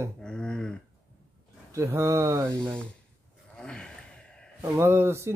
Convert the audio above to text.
টেহাই নাই। মাঝে মাঝে।